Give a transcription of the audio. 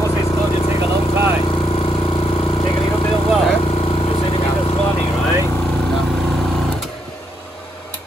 It's going to take a long time. Take a little bit of work. You said it is running, right? Yeah.